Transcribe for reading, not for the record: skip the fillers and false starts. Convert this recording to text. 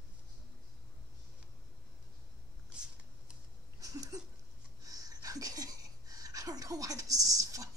Okay, I don't know why this is funny.